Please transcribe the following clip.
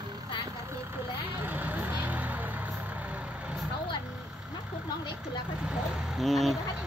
สร้างกะทิคือแล้ว เขาอันมาขุดหนองเหล็กขึ้นแล้วเขาสิถม อันนี้บ่ทันได้